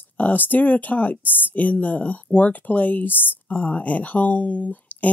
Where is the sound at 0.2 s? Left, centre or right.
Left.